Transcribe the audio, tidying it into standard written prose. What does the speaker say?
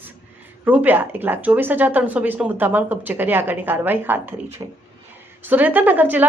રૂપિયા 1,24,320નો મુદ્દામાલ કબજે કરી આગળની કાર્યવાહી હાથ ધરી છે. સુરેન્દ્રનગર જિલ્લા.